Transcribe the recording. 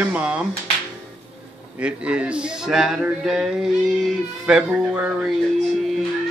Mom. It is Saturday, February.